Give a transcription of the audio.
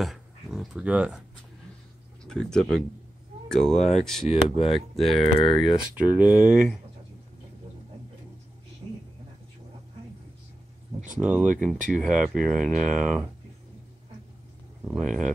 I forgot. Picked up a Galaxea back there yesterday. It's not looking too happy right now. I might have